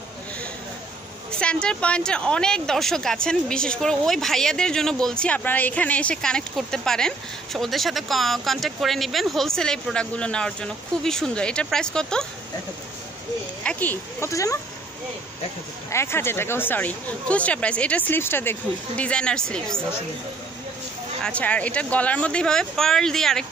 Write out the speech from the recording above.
Centre পয়েন্টের অনেক দর্শক আছেন, বিশেষ করে ওই ভাইয়াদের জন্য বলছি, আপনারা এখানে এসে কানেক্ট করতে পারেন, ওদের সাথে কন্ট্যাক্ট করে নেবেন হোলসেল এই প্রোডাক্টগুলো নেওয়ার জন্য। খুবই সুন্দর। এটার প্রাইস কত? একই। কত যেন? 1000 টাকা। ও সরি, খুচরা প্রাইস। এটা স্লিভসটা দেখুন, ডিজাইনার স্লিভস। আচ্ছা, আর এটা গলার মধ্যে এইভাবে পার্ল দিয়ে আরেকটা।